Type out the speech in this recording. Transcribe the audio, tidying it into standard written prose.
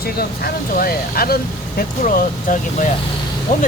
지금 살은 좋아해. 알은 100% 저기 뭐야. 몸에.